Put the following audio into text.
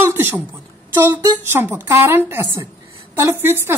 চলতি সম্পদ, চলতি সম্পদ, কারেন্ট অ্যাসেট। তাহলে ফিক্সড।